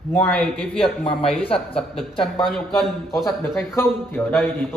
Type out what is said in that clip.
Ngoài cái việc mà máy giặt giặt được chăn bao nhiêu cân, có giặt được hay không, thì ở đây thì tôi